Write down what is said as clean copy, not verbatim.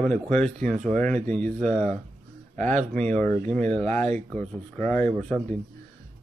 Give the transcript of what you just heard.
Have any questions or anything, just ask me or give me a like or subscribe or something.